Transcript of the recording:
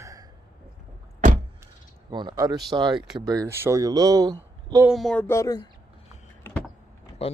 Go on the other side, can better show you a little more better.